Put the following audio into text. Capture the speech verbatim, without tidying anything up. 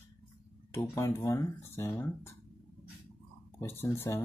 Two point one seventh question seven.